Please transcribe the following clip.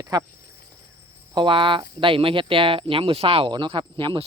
ครับ เพราะว่าได้มาเฮ็ดแต่ยามมื้อเช้าเนาะครับยามมื้อ